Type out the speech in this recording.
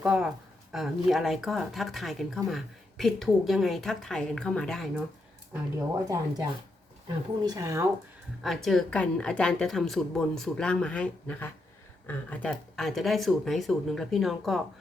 ก็มีอะไรก็ทักทายกันเข้ามา ผิดถูกยังไงทักทายกันเข้ามาได้เนาะเดี๋ยวอาจารย์จะพรุ่งนี้เช้า เจอกันอาจารย์จะทำสูตรบนสูตรล่างมาให้นะคะ อาจจะได้สูตรไหนสูตรหนึ่งแล้วพี่น้องก็